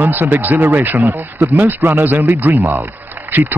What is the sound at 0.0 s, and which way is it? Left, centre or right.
Speech, right.